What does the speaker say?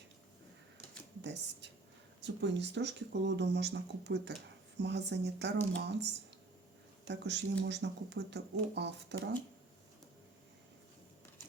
10. Зупинюсь трошки, колоду можна купити в магазині Тароманс. Також її можна купити у автора.